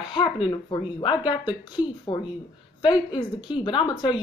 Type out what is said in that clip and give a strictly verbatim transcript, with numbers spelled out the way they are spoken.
Happening for you. I got the key for you. Faith is the key, but I'm gonna tell you.